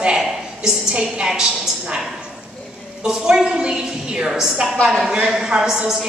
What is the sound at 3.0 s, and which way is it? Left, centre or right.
A woman's voice, centre.